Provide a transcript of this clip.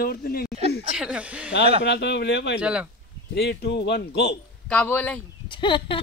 चलो। चल, कुणाल, तुम्हें बोले पहले। चलो। 3, 2, 1, गो। का बोले?